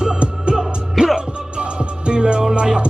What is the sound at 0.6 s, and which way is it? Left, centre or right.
Music, centre.